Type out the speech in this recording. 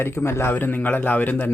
എല്ലാവരും, നിങ്ങളെല്ലാവരും തന്നെ.